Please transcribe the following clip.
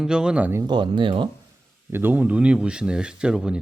환경은 아닌 것 같네요. 너무 눈이 부시네요. 실제로 보니까.